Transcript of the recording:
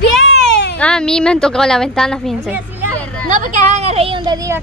Bien. A mí me han tocado la ventana, fíjense. No, porque van a reír donde diga.